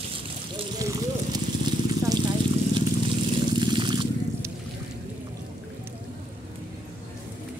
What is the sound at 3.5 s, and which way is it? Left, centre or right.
Trickle, centre.